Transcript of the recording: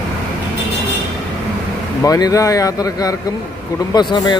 വനിതാ യാത്രക്കാർക്കും കുടുംബസമേതം.